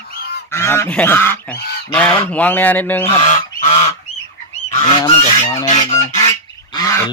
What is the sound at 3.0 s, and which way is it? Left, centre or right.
Goose, centre.